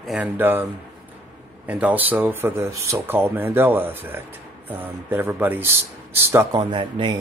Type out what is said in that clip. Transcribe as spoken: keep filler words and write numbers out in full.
And, um, and also for the so-called Mandela effect, um, that everybody's stuck on that name.